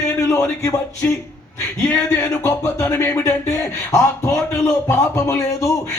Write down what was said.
ఏదేనులోనికి వచ్చి, ఏదేను గొప్పతనం ఏమిటంటే ఆ తోటలో పాపము లేదు.